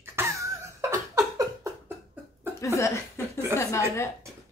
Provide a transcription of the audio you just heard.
Is that not it?